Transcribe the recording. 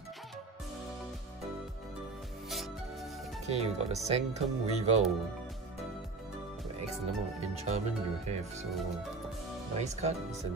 Okay, you got the Sanctum Weevil. X number of enchantment you have, so nice card. It's a